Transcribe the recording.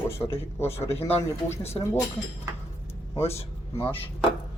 Ось оригінальні бушні сайлентблоки. Ось наш.